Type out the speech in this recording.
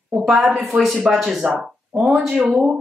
O padre foi se batizar, onde o